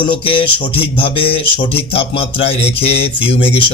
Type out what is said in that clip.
গুলোকে সঠিকভাবে সঠিক তাপমাত্রায় রেখে ফিউমিগেশন।